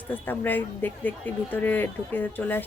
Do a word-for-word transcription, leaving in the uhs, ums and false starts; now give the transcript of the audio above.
আস্তে আস্তে আমরা দেখতে দেখতে ভিতরে ঢুকে চলে।